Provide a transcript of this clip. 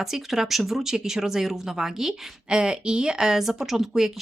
Która przywróci jakiś rodzaj równowagi i zapoczątkuje jakiś